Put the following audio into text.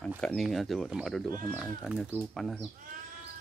Angkat ni ada tempat duduk sana tu panas tu.